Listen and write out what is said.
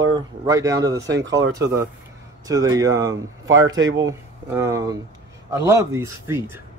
Right down to the same color to the fire table. I love these feet.